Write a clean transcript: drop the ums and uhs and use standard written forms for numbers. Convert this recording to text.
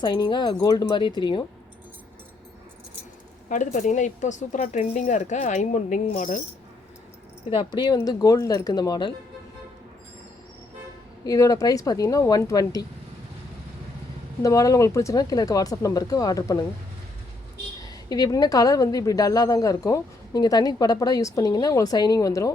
சைனிங்காக gold மாதிரியே தெரியும். அடுத்து பார்த்தீங்கன்னா இப்போ சூப்பராக ட்ரெண்டிங்காக இருக்க ஐம்பொன் ரிங் மாடல். இது அப்படியே வந்து கோல்டில் இருக்குது இந்த மாடல். இதோட ப்ரைஸ் பார்த்தீங்கன்னா 120. இந்த மாடல் உங்களுக்கு பிடிச்சிருந்தா கீழே இருக்க வாட்ஸ்அப் நம்பருக்கு ஆர்டர் பண்ணுங்கள். இது எப்படின்னா கலர் வந்து இப்படி டல்லாக தாங்க இருக்கும். நீங்கள் தண்ணி படப்பட யூஸ் பண்ணிங்கன்னா உங்களுக்கு சைனிங் வந்துடும்.